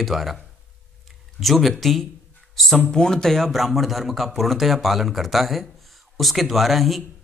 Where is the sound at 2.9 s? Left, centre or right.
Centre.